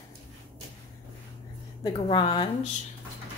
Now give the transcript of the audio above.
The garage.